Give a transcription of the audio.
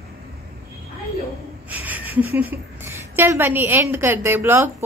चल बनी, एंड कर दे ब्लॉग।